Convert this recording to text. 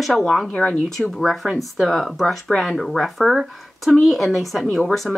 Michelle Wong here on YouTube referenced the brush brand Rephr to me, and they sent me over some